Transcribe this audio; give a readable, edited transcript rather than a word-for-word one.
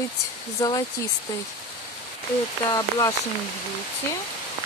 Золотистой. Это Blushing Beauty.